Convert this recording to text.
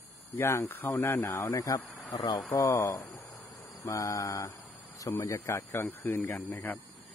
ย่างเข้าหน้าหนาวนะครับ เราก็ มา ชมบรรยากาศกลางคืนกันนะครับ